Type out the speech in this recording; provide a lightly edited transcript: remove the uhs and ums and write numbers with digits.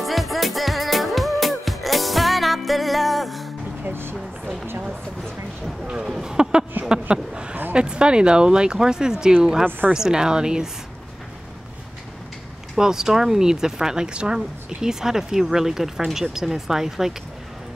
Let's turn up the love. Because she was like jealous of his friendship. It's funny though, like horses do have personalities. Well, Storm needs a friend. Like Storm, he's had a few really good friendships in his life. Like